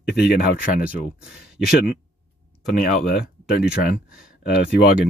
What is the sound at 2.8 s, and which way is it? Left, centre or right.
Speech, left.